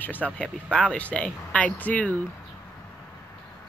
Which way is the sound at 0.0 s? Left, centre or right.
Left.